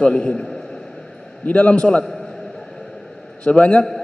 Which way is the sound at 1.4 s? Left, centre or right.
Left.